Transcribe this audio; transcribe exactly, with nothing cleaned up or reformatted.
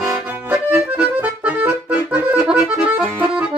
(no speech)